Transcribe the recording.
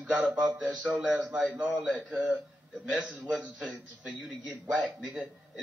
Got up out that show last night and all that, cuz. The message wasn't for you to get whacked, nigga.